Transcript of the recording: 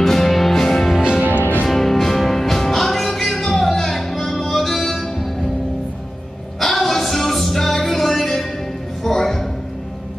I'm looking more like my mother. I was so staggered waiting for you.